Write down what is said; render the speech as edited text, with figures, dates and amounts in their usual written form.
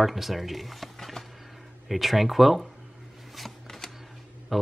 Darkness Energy, a Tranquill, a